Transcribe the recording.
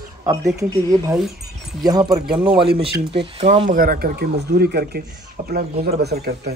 अब देखें कि ये भाई यहाँ पर गन्नों वाली मशीन पे काम वगैरह करके, मजदूरी करके अपना गुजर बसर करता है।